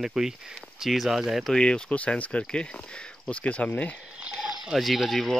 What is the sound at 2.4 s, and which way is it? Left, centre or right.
Speech, left.